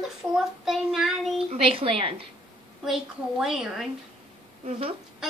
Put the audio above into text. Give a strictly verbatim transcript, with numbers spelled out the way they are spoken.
The fourth day, Maddie? Lakeland. Lakeland. Mm-hmm.